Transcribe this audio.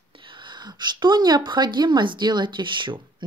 Что необходимо сделать еще?